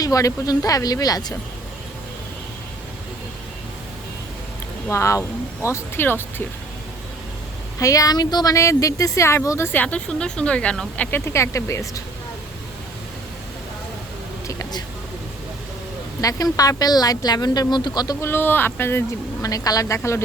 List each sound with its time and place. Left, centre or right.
0.0 s speech: left
4.9 s speech: left
7.8 s speech: left
8.5 s speech: left
9.7 s speech: centre
11.1 s speech: left
16.2 s speech: left
18.2 s speech: left
19.4 s speech: left
20.0 s speech: left